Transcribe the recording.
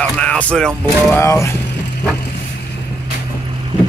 Out now so they don't blow out.